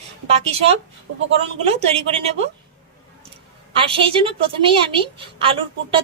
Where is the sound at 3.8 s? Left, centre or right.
Centre.